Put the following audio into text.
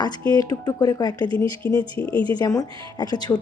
আজকে টুকটুক করে কয়েকটা জিনিস কিনেছি। এই যে যেমন একটা ছোট।